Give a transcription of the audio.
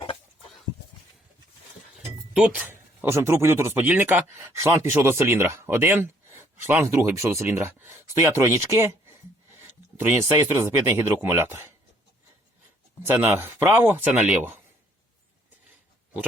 Тут, в общем, труби йдуть до розподільника, шланг пішов до циліндра. Один, шланг другий пішов до циліндра. Стоять тройнички. З цієї сторони запитаний гідроакумулятор. Це направо, це наліво.